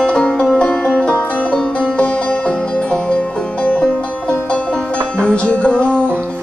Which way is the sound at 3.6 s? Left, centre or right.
Left.